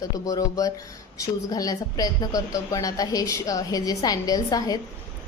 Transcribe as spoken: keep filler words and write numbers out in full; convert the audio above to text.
तर तो बरोबर शूज घालण्याचा प्रयत्न करतो, पण आता हे श- हे जे सँडल्स आहेत.